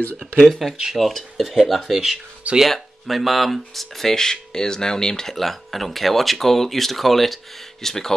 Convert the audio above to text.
Is a perfect shot of Hitler fish. So yeah, my mum's fish is now named Hitler. I don't care what you used to call it. Used to be called.